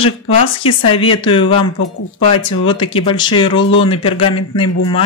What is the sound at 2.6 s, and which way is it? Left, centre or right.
Speech, centre.